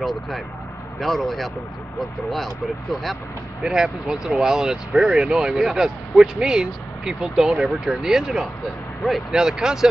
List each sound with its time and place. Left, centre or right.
0.0 s speech: centre
3.6 s speech: centre